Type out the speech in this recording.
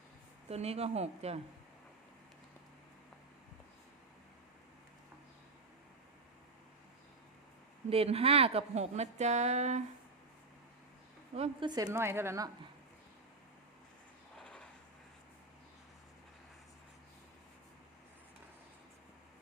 ตัวนี้ก็6จ้ะ เด่น5กับ6นะจ๊ะ โอ้ยคือเส้นน้อยเท่าไหร่เนาะ